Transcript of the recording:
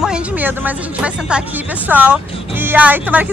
Morrendo de medo, mas a gente vai sentar aqui, pessoal. E ai, tomara que